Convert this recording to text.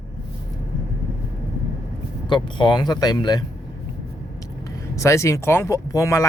ก็ของซะเต็มเลย สายสิญจน์ของพวงมาลัย